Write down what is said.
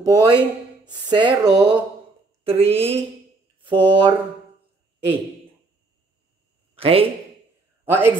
0.0348. Okay? O,